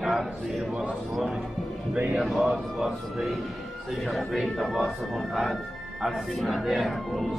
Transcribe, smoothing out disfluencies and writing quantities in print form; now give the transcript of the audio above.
Seja o vosso nome, venha a nós o vosso reino, seja feita a vossa vontade, assim na terra como no